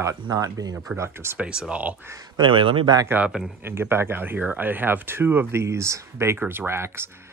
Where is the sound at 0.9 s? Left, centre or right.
Right.